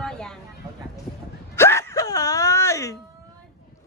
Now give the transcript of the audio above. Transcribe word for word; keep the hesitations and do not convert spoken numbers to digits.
อย่าง เฮ้ย